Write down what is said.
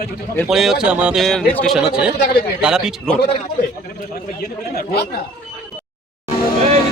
এরপরে হচ্ছে আমাদের নেক্সট স্টেশন হচ্ছে তারাপীঠ রোড।